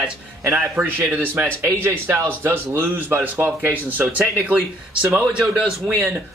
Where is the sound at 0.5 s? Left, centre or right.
Right.